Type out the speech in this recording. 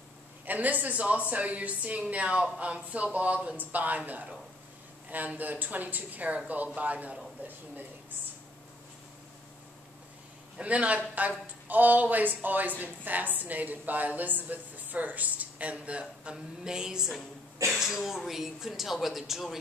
And this is also, you're seeing now Phil Baldwin's bimetal and the 22 karat gold bimetal that he makes. And then I've always, always been fascinated by Elizabeth I and the amazing jewelry. You couldn't tell where the jewelry